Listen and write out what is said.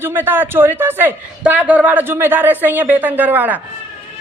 જુમ્મેદાર ચોરી થશે તો આ ઘરવાળા જુમ્મેદાર રહેશે, અહીંયા બે ત્રણ ઘરવાળા.